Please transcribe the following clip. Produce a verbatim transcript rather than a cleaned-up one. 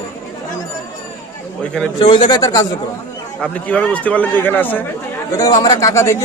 ওইখানে। সে ওই জায়গায় তার কার্যক্রম। আপনি কিভাবে বুঝতে পারলেন যে ওইখানে আছে? ওইখানে আমরা কাকা দেখি।